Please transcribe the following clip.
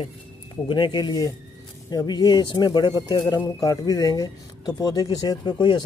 उगने के लिए। अभी ये इसमें बड़े पत्ते अगर हम काट भी देंगे तो पौधे की सेहत पे कोई असर।